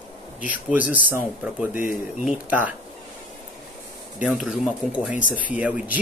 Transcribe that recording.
Disposição para poder lutar dentro de uma concorrência fiel e